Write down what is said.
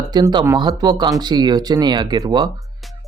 ಅತ್ಯಂತ ಮಹತ್ವಾಕಾಂಕ್ಷಿ ಯೋಜನೆಯಾಗಿರುವ.